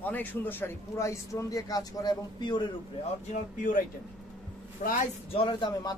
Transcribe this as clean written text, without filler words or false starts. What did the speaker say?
অনেক সুন্দর শাড়ি, পুরা স্টোন দিয়ে কাজ করা এবং পিওরের উপরে, original pure item. Price জলের দামে।